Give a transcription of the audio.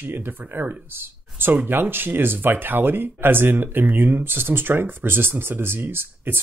In different areas. So Yangqi is vitality, as in immune system strength, resistance to disease. It's